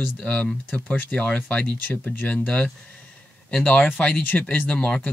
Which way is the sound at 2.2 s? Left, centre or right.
Left.